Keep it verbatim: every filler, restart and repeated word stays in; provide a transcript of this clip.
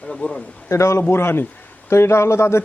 এটা হলো বুরহানি। তো এটা হলো তাদের।